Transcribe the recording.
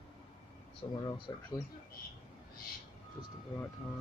Somewhere else actually. Just at the right time.